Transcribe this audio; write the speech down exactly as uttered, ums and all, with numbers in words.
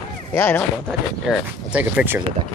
Yeah, I know. Don't touch it. Here, I'll take a picture of the ducky.